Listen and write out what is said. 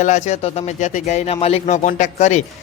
છે, તો તમે ત્યાંથી ગાયના માલિકનો કોન્ટેક્ટ કરી.